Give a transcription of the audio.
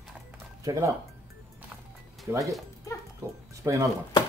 Check it out. You like it? Yeah. Cool. Let's play another one.